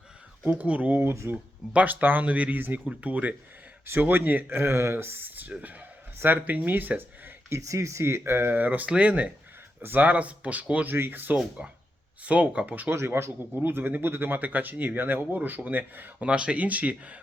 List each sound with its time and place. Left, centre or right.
0.4 s speech: right
7.6 s speech: right
8.5 s speech: right
10.9 s speech: right
11.6 s speech: right
12.9 s speech: right
13.6 s speech: right
16.2 s speech: centre